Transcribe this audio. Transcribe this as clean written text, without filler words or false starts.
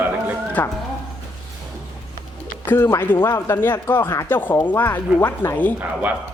เล็ก ครับ คือหมายถึงว่าตอนเนี้ยก็หาเจ้าของว่าอยู่วัดไหน ๆหาวัด